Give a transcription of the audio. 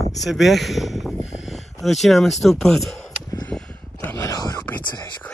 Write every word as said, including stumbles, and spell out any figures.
Seběh a začínáme stoupat tamhle nahoru pět set.